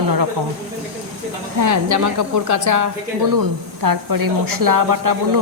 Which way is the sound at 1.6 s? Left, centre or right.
Right.